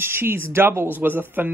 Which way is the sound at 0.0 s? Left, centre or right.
Right.